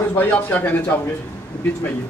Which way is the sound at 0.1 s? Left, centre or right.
Left.